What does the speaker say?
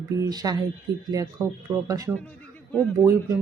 সাহিত্যিক, লেখক, প্রকাশক ও বইপ্রেমী।